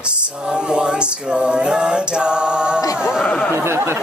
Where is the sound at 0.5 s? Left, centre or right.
Right.